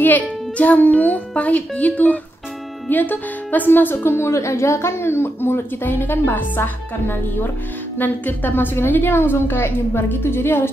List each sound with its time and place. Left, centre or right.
0.0 s a child's voice: left